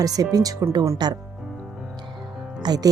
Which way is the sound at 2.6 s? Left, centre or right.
Right.